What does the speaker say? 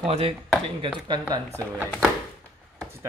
看这应该足简单做的，一。